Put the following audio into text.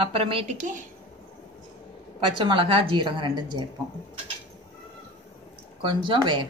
அப்புறமேட்டுக்கு பச்சை மிளகா ஜீரகம் ரெண்டும் சேர்ப்போம். கொஞ்சம் வேக.